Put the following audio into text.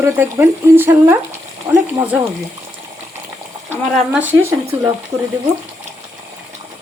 করে দেখবেন, ইনশাল্লাহ অনেক মজা হবে। আমার রান্না শেষ, আমি চুলা অফ করে দেব।